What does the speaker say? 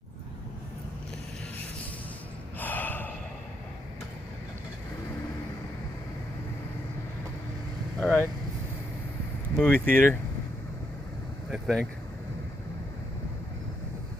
All right. Movie theater, I think.